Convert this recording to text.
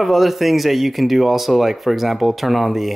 Other things that you can do also, like for example, turn on the